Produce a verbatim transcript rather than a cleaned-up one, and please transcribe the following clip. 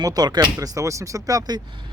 Мотор К М триста вісімдесят п'ять.